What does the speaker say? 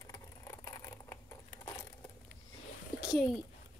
Okay.